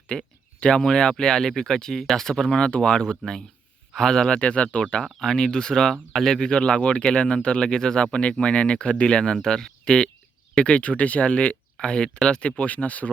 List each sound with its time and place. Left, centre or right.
0.1 s speech: centre
4.3 s speech: left
5.0 s speech: centre; by 13.1 s left